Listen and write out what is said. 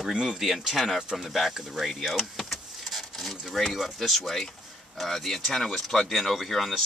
Remove the antenna from the back of the radio. Move the radio up this way. The antenna was plugged in over here on this